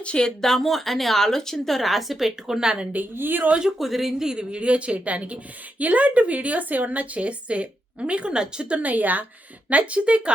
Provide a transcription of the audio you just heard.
చేద్దాము అనే ఆలోచనతో రాసి పెట్టుకున్నానండి. ఈరోజు కుదిరింది ఇది వీడియో చేయటానికి. ఇలాంటి వీడియోస్ ఏమన్నా చేస్తే మీకు నచ్చుతున్నాయా? నచ్చితే.